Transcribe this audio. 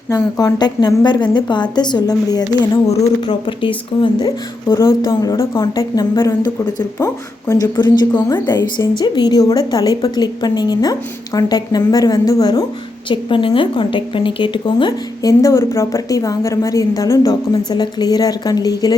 நாங்கள் contact number வந்து பார்த்து சொல்ல முடியாது. ஏன்னா ஒரு ஒரு ப்ராப்பர்ட்டிஸ்க்கும் வந்து ஒரு ஒருத்தவங்களோட காண்டாக்ட் நம்பர் வந்து கொடுத்துருப்போம். கொஞ்சம் புரிஞ்சுக்கோங்க. தயவு செஞ்சு வீடியோவோட தலைப்பை கிளிக் பண்ணிங்கன்னா காண்டாக்ட் நம்பர் வந்து வரும். செக் பண்ணுங்கள், காண்டாக்ட் பண்ணி கேட்டுக்கோங்க. எந்த ஒரு ப்ராப்பர்ட்டி வாங்குற மாதிரி இருந்தாலும் டாக்குமெண்ட்ஸ் எல்லாம் கிளியராக இருக்கான்னு லீகலாக.